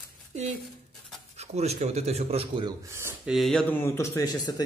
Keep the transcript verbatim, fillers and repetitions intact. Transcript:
И шкурочкой вот это все прошкурил. И я думаю, то, что я сейчас это